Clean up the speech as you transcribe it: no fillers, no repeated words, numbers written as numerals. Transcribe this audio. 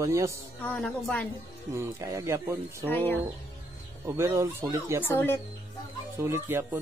Anyos. Oh, nag-uban. Kaya gyapon. So Kaya. Overall sulit gyapon. Sulit. Sulit gyapon.